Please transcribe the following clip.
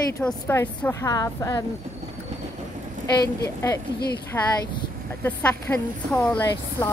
Cathedral's supposed to have in the UK the second tallest